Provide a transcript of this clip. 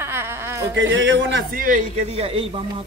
O que llegue una así y que diga, hey, vamos a